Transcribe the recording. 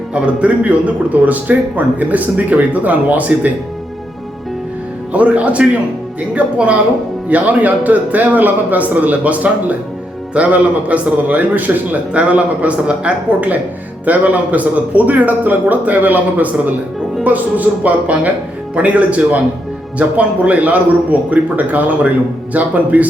அவர் திரும்பி வந்து கொடுத்த ஒரு ஸ்டேட்மெண்ட் என்னை சிந்திக்க வைத்தது. நான் வாசித்தேன். அவருக்கு ஆச்சரியம், எங்கே போனாலும் யாரும் யார்கிட்ட தேவையில்லாமல் பேசுறதில்லை. பஸ் ஸ்டாண்டில் தேவையில்லாமல் பேசுறது, ரயில்வே ஸ்டேஷனில் தேவையில்லாமல் பேசுறது, ஏர்போர்ட்டில் தேவையில்லாமல் பேசுறது, பொது இடத்துல கூட தேவையில்லாமல் பேசுறதில்லை. ரொம்ப சுறுசுறுப்பாக இருப்பாங்க, பணிகளை செய்வாங்க. ஜப்பான் பொருளை எல்லாரும் விரும்புவோம் குறிப்பிட்ட காலம் வரையிலும். Japan piece.